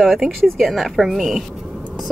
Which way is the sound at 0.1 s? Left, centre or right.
Centre.